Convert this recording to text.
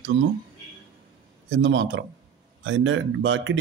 എത്തുന്നു എന്ന് മാത്രം. അതിന്റെ ബാക്കി.